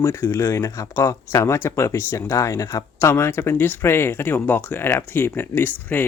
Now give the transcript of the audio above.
มือถือเลยนะครับ ก็สามารถจะเปิดปิดเสียงได้นะครับ ต่อมาจะเป็น Display ก็ที่ผมบอกคือ Adaptive เนี่ย Display.